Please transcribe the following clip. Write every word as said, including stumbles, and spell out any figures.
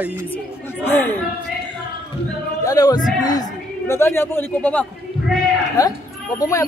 Hizo. Hey. Vijana wa siku hizi. Unadhani hapo liko babako? Eh? Wabomoa.